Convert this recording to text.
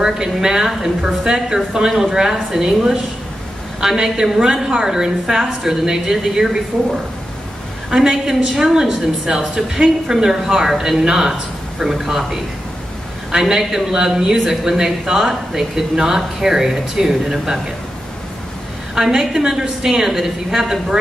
Work in math and perfect their final drafts in English. I make them run harder and faster than they did the year before. I make them challenge themselves to paint from their heart and not from a copy. I make them love music when they thought they could not carry a tune in a bucket. I make them understand that if you have the